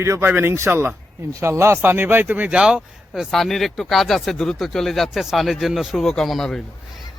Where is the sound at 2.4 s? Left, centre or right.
Centre.